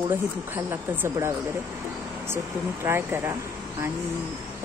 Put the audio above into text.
थोडंही दुखायला लागतं जबडा वगैरे. सो तुम्ही ट्राय करा आणि.